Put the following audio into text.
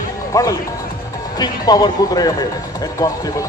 Malali king power ಕುದುರೆಯ ಮೇಲೆ head constable.